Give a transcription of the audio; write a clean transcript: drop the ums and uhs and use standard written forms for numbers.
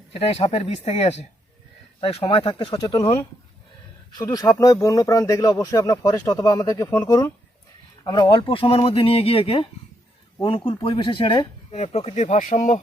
সেটা এই সাপের বিষ থেকেই আসে। তাই সময় থাকতে সচেতন হন। শুধু সাপ নয়, বন্যপ্রাণ দেখলে অবশ্যই আপনার ফরেস্ট অথবা আমাদেরকে ফোন করুন। আমরা অল্প সময়ের মধ্যে নিয়ে গিয়ে একে অনুকূল পরিবেশে ছেড়ে প্রকৃতির ভারসাম্য।